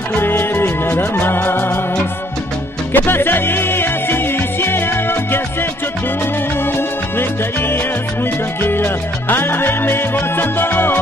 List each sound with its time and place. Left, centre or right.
0.1 s music: left
2.9 s music: left
8.6 s music: left